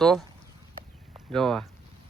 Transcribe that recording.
તો જોવા.